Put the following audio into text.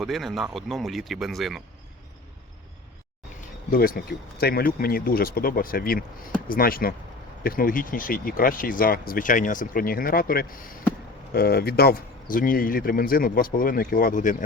Години на 1 літрі бензину. До висновків. Цей малюк мені дуже сподобався, він значно технологічніший і кращий за звичайні асинхронні генератори. Віддав з однієї літри бензину 2,5 кВт годин.